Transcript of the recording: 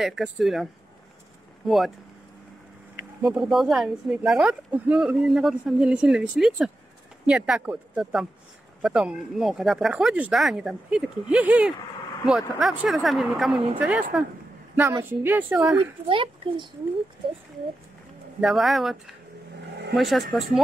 Косуля. Вот. Мы продолжаем веселить народ. Ну, народ на самом деле сильно веселится. Нет, так вот, кто там потом, ну, когда проходишь, да, они там и такие хи-хи. Вот. А вообще, на самом деле, никому не интересно. Нам очень весело. Давай я покажу, кто живет. Давай вот. Мы сейчас посмотрим.